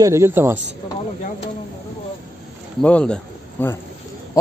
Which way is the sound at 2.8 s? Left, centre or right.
Centre.